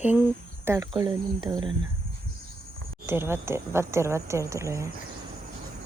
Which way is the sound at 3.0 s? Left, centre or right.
Centre.